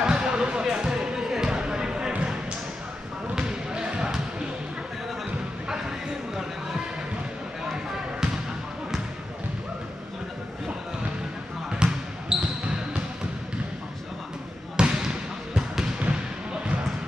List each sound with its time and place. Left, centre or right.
0.0 s basketball bounce: centre
3.3 s basketball bounce: centre
5.7 s a sound: centre
7.7 s basketball bounce: centre
11.7 s basketball bounce: centre
14.8 s basketball bounce: centre